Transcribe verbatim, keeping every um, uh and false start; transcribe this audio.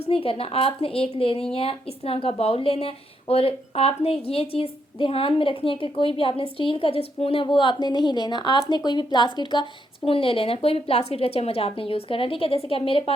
नहीं करना। आपने एक लेनी है, इस तरह का बाउल लेना है और आपने ये चीज़ ध्यान में रखनी है कि कोई भी आपने स्टील का जो स्पून है वो आपने नहीं लेना, आपने कोई भी प्लास्टिक का स्पून ले लेना, कोई भी प्लास्टिक का चम्मच आपने यूज़ करना, ठीक है। जैसे कि अब मेरे पास।